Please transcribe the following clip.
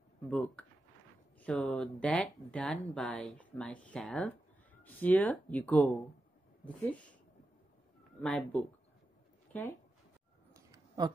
Book. So that done by myself. Here you go. This is my book. Okay.